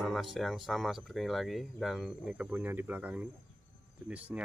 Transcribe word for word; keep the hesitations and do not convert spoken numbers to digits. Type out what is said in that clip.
Nanas yang sama seperti ini lagi, dan ini kebunnya di belakang ini. Jenisnya.